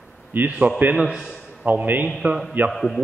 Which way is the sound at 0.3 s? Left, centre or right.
Right.